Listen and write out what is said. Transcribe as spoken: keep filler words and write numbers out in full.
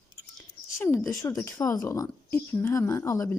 Şimdi de şuradaki fazla olan ipimi hemen alabilirim.